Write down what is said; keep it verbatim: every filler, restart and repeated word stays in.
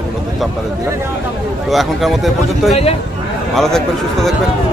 তথ্য আপনাদের দিলাম। তো এখনকার মতো এ পর্যন্তই। ভালো থাকবেন, সুস্থ থাকবেন।